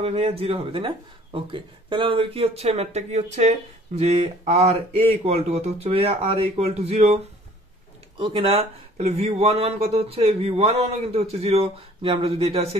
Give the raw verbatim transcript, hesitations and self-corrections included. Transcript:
ভাইয়া? জিরো হবে, তাই না? ওকে, তাহলে আমাদের কি হচ্ছে, ম্যাথটা কি হচ্ছে যে আর এ ইকুয়াল টু কত হচ্ছে ভাইয়া? R A equal to zero, okay না? তাহলে V one one কত হচ্ছে? ভি ওয়ান ওয়ানও কিন্তু হচ্ছে জিরো। যে আমরা যদি এটা।